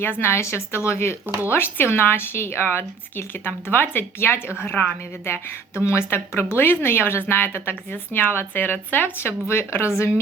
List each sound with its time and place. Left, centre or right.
0.0 s a woman's voice: left
5.8 s speech: left